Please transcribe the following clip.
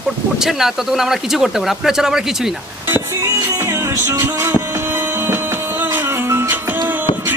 করছেন না ততক্ষণ আমরা কিছু করতে পারবো না। আপনারা ছাড়া আমরা কিছুই না।